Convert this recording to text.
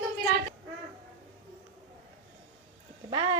ठीक है, बाय।